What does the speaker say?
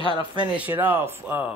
How to finish it off.